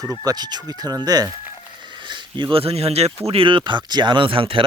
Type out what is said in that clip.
두릅같이 촉이 트는데 이것은 현재 뿌리를 박지 않은 상태라.